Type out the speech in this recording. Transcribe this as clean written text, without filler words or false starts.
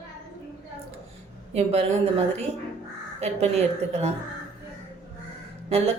இப்போ பாருங்கள், இந்த மாதிரி கட் பண்ணி எடுத்துக்கலாம். நல்லா.